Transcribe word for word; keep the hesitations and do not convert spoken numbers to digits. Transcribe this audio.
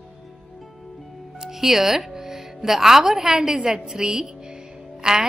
Here, the hour hand is at three and